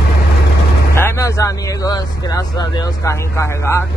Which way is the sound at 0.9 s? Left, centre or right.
Centre.